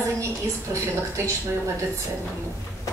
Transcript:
Із профілактичною медициною.